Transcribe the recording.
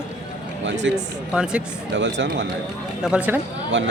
16. 16. 7719. 77. 19.